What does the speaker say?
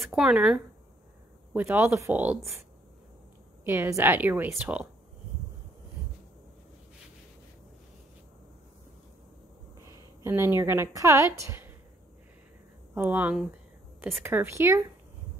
Corner with all the folds is at your waist hole. And then you're going to cut along this curve here.